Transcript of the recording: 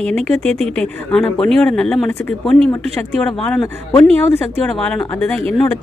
என்னைக்கோ தேத்திக்கிட்டேன். ஆனால் பொன்னியோட நல்ல மனசுக்கு பொன்னி மட்டும் சக்தியோட வாழணும், பொன்னியாவது சக்தியோட வாழணும், அதுதான் என்னோட.